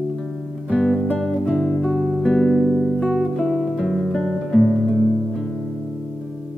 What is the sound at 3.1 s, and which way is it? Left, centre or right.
Music, centre.